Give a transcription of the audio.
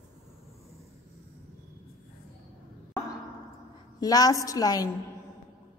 Last line.